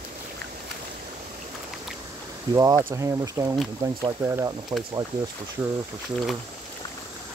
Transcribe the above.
Be lots of hammerstones and things like that out in a place like this for sure, for sure.